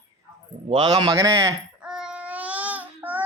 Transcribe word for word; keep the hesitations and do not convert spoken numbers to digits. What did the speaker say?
ಹೋಗ ಮಗನೇ.